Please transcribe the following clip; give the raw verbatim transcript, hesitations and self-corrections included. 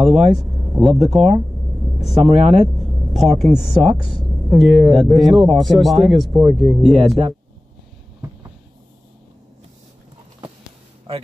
Otherwise, I love the car. Summary on it, parking sucks. That Yeah, there's no such thing as parking. Yeah, that. Alright.